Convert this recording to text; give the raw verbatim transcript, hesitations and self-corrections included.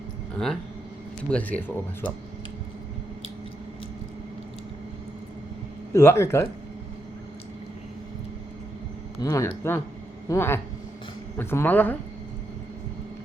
Ha? Cuba rasa sikit suap, suap. Gerak je coy. Hmm, banyak tu lah. Hmm, eh. Macam malah eh.